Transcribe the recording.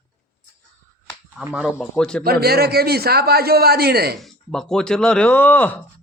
આ મારો બકો ચેટલો પણ બેરે કે બી સાપ આજો વાદીને. બકો ચેટલો રહ્યો?